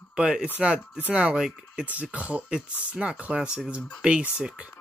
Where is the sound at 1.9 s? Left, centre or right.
Centre.